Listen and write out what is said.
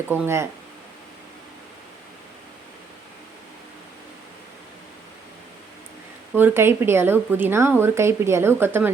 ஒரு கைப்பிடி அளவு புதினா, ஒரு கைப்பிடி அளவு கொத்தமல்லி.